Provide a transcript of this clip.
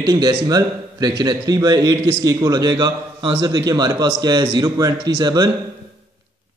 Decimal fraction है। 3/8 किसके equal हो जाएगा? आंसर देखिए हमारे पास क्या है, 0.37।